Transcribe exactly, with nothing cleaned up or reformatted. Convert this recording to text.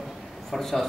ફરસા.